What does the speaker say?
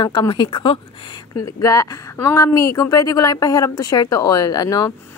Ng kamay ko. Mga mi, kung pwede ko lang ipahiram to share to all, ano?